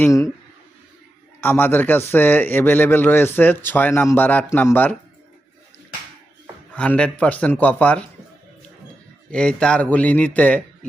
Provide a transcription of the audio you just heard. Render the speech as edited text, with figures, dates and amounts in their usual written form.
আমাদের কাছে অ্যাভেলেবেল রয়েছে 6 number, 8 number, 100% copper. এই তারগুলি নিতে।